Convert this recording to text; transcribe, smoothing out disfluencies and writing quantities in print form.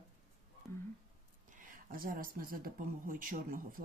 А зараз ми за допомогою чорного.